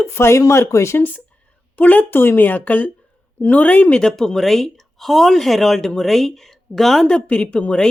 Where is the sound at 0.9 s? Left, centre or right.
Left.